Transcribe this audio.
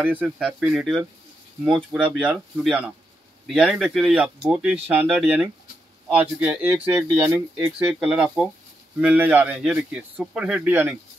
सिर्फ happy knitwear, Maujpura बाजार, Ludhiana. Designing देखते रहिए आप, बहुत ही शानदार डिजाइनिंग आ चुकी है। एक से एक डिजाइनिंग, एक से एक कलर आपको मिलने जा रहे हैं। ये देखिए super hit designing.